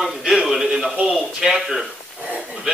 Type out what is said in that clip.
To do, and in the whole chapter of